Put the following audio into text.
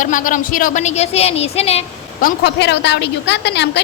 ગરમા ગરમ શીરો બની ગયો છે અને ઈ છે ને પંખો ફેરવતા આવડી ગયું. કાં તને આમ?